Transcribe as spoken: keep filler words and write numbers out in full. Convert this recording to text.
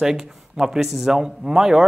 Consegue uma precisão maior.